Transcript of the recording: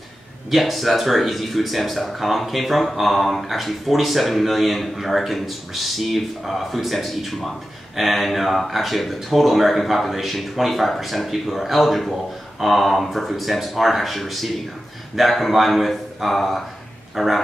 Yes, so that's where easyfoodstamps.com came from. Actually, 47 million Americans receive food stamps each month. And actually, of the total American population, 25% of people who are eligible for food stamps aren't actually receiving them. That combined with around